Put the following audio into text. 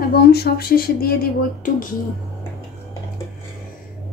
এবং সবশেষে দিয়ে দিব একটু ঘি।